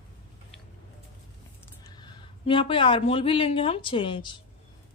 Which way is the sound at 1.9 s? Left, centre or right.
Centre.